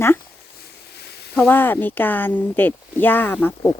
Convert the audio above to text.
นะ เพราะว่ามีการเด็ดหญ้ามาปลูก